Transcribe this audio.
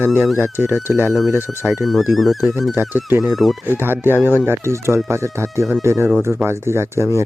এখান দিয়ে আমি যাচ্ছি, এটা হচ্ছে ল্যালো মিলের সব সাইডের নদীগুলো। তো এখানে যাচ্ছে ট্রেনের রোড, এই ধার দিয়ে আমি এখন যাচ্ছি জল পাশের ধার দিয়ে, এখন ট্রেনের রোডের পাশ দিয়ে যাচ্ছি আমি।